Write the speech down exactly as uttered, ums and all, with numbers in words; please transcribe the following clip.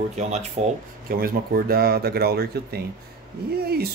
Que é o Nightfall, que é a mesma cor da, da Growler que eu tenho. E é isso.